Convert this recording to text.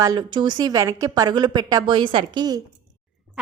వాళ్ళు చూసి వెనక్కి పరుగులు పెట్టబోయేసరికి.